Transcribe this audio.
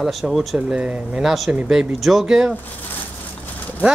על השירות של מנשה מבייבי ג'וגר. רק